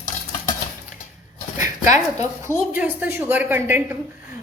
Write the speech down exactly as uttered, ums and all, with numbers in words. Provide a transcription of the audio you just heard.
काय होतं, खूप जास्त शुगर कंटेंट.